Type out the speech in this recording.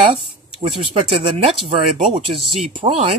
F with respect to the next variable, which is z prime.